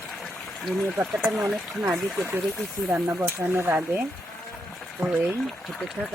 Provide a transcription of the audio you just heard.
ধনিয়া পাতাটা আমি অনেকক্ষণ আগে কেটে রেখেছি রান্না বসানোর আগে। তো এই হতে থাক।